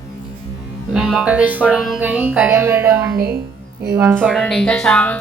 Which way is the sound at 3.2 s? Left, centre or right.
Right.